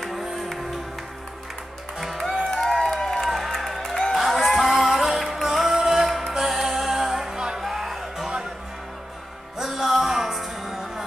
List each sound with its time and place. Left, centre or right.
0.4 s music: centre
2.5 s a sound: centre
3.3 s music: centre
7.3 s music: right
7.6 s music: centre
9.6 s music: centre